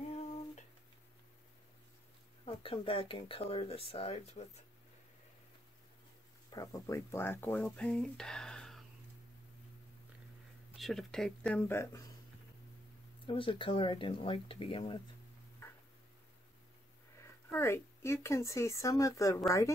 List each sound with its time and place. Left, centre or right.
2.4 s speech: left
6.5 s speech: centre
10.8 s speech: centre
13.3 s speech: left
15.6 s tick-tock: centre
17.2 s speech: centre